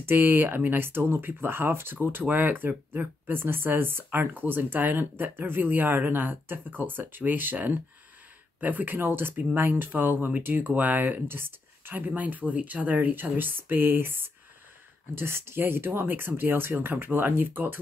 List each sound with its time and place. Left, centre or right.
0.0 s speech: right
12.1 s speech: right